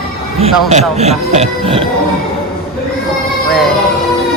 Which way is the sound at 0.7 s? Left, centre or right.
Right.